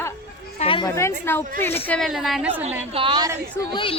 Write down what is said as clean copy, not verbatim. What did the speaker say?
Friends, நான் உப்பு இழுக்கவே இல்லை. நான் என்ன சொன்னேன்? காரம் சுவை.